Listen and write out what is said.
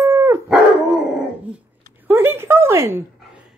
Where are you going?